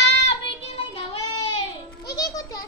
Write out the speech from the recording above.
Iki lek gawe. Iki kudu.